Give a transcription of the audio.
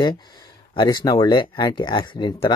ಅರಿಶಿನ ಒಳ್ಳೆ ಆ್ಯಂಟಿ ಆಕ್ಸಿಡೆಂಟ್ ಥರ.